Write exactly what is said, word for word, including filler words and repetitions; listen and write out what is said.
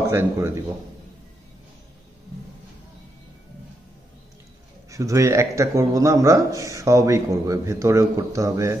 Outline করে দিব। শুধু এই একটা করব না, আমরা সবই করব, ভেতরেও করতে হবে।